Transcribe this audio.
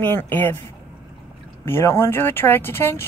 If you don't want to attract attention,